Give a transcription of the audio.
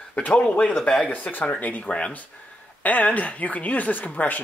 The total weight of the bag is 680 grams, and you can use this compression